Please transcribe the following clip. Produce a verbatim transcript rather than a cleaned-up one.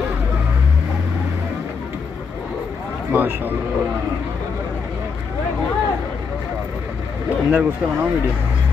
माशाअल्लाह। अंदर घुस के बनाओ वीडियो।